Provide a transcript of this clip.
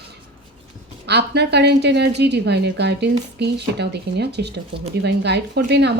আপনার current energy, ডিভাইনের guidance কি সেটাও দেখে নেওয়ার চেষ্টা করবো। ডিভাইন গাইড করবেন।